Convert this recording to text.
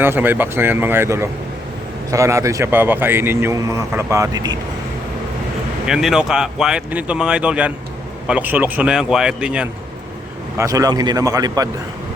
Ano, sa may box na yan mga idol, oh. Saka natin siya papakainin yung mga kalapati dito. Yan din oh, quiet din ito mga idol yan. Palukso-lukso na yan, quiet din yan. Kaso lang hindi na makalipad.